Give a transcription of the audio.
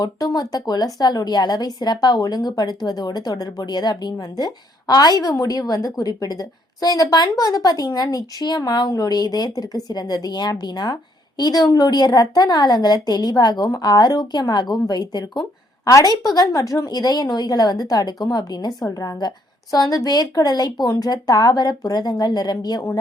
ஒட்டுமொத்த கொலஸ்ட்ராலுடைய அளவை சிறப்பாக ஒழுங்குபடுத்துவதோடு தொடர்புடையது அப்படின்னு வந்து ஆய்வு முடிவு வந்து குறிப்பிடுது. ஸோ இந்த பண்பு வந்து பார்த்திங்கன்னா நிச்சயமாக உங்களுடைய இதயத்திற்கு சிறந்தது. ஏன் அப்படின்னா இது உங்களுடைய இரத்த நாளங்களை தெளிவாகவும் ஆரோக்கியமாகவும் வைத்திருக்கும், அடைப்புகள் மற்றும் இதய நோய்களை வந்து தடுக்கும் அப்படின்னு சொல்கிறாங்க. ஸோ அந்த வேர்க்கடலை போன்ற தாவர புரதங்கள் நிரம்பிய